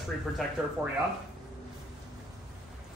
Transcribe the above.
Protector for you.